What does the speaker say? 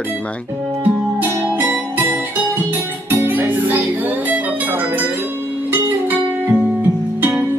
Man. Major League, what the fuck time it is?